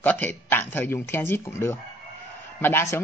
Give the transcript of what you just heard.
Có thể tạm thời dùng thiazid cũng được. Mà đa số.